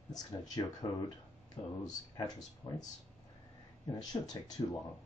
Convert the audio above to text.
It's going to geocode those address points, and it shouldn't take too long.